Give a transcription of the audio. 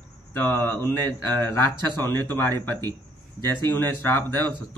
तो उनने राक्षस होने तुम्हारे पति, जैसे ही उन्हें श्राप दो।